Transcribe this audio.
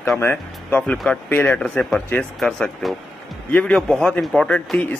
कम है, तो आप फ्लिपकार्ट पे लेटर से परचेस कर सकते हो। ये वीडियो बहुत इंपॉर्टेंट थी।